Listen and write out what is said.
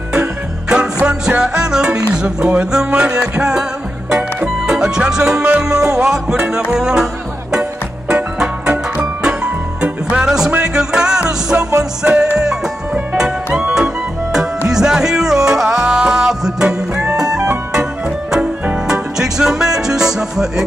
Confront your enemies, avoid them when you can. A gentleman will walk but never run. If manners maketh manners, someone said, he's the hero of the day. It takes a man to suffer.